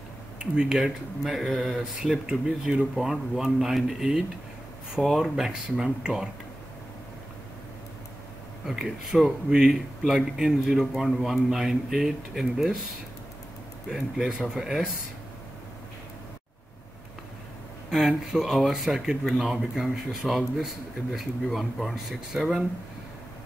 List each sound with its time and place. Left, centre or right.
0.4 s speech: centre
8.6 s speech: centre
13.8 s speech: centre
17.8 s speech: centre